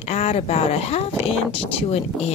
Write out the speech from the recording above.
Add about a half inch to an inch.